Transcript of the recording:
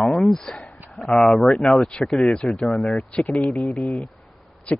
Right now the chickadees are doing their chickadee dee dee, chickadee.